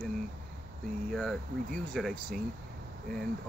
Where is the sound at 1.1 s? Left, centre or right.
Centre.